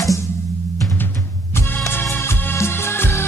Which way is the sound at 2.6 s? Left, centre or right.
Left.